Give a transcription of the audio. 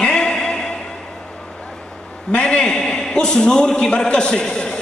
हैं, मैंने उस नूर की बरकत से।